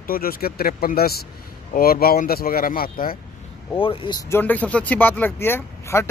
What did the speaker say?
तो जो इसके 5310 और 5210 वगैरह में आता है। और इस जॉन डियर की सबसे अच्छी बात लगती है, हर।